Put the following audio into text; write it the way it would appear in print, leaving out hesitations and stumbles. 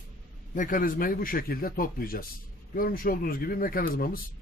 Mekanizmayı bu şekilde toplayacağız. Görmüş olduğunuz gibi mekanizmamız.